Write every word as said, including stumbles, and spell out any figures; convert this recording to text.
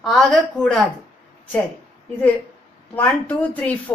ஆகக்கூடாது. சரி, இது one two three four.